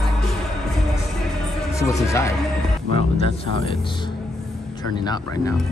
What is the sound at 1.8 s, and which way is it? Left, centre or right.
Speech, centre.